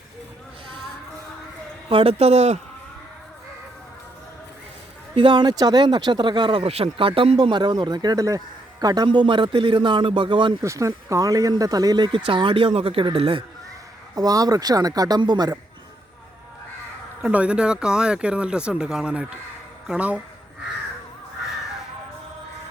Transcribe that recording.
അടുത്തത് ഇതാണ് ചതയ നക്ഷത്രക്കാരുടെ വൃക്ഷം, കടമ്പ് മരം എന്ന് പറയുന്നത്. കേട്ടില്ലേ? കടമ്പ് മരത്തിലിരുന്നാണ് ഭഗവാൻ കൃഷ്ണൻ കാളിയന്റെ തലയിലേക്ക് ചാടിയതെന്നൊക്കെ കേട്ടിട്ടില്ലേ? അപ്പോൾ ആ വൃക്ഷമാണ് കടമ്പ് മരം. കണ്ടോ, ഇതിന്റെയൊക്കെ കായൊക്കെ നല്ല രസമുണ്ട് കാണാനായിട്ട്. കാണാവോ?